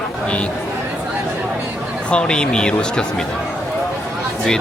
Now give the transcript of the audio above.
이 커리미로 시켰습니다. 위에.